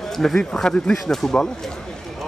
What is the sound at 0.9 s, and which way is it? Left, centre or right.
Speech, centre.